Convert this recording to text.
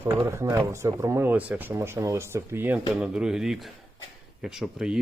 Поверхнево все промилося, якщо машина лишиться в клієнта, на другий рік, якщо приїде.